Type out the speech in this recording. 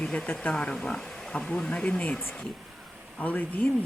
Біля Татарова або на Лінецькій, але він.